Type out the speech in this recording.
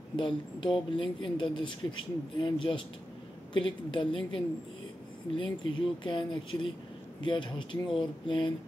The top link in the description and just click the link. You can actually get hosting or plan.